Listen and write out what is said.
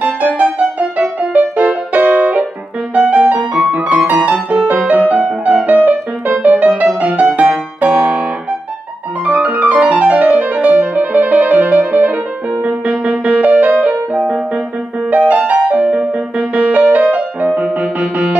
(no speech)